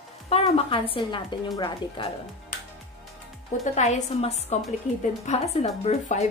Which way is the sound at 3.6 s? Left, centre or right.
Left.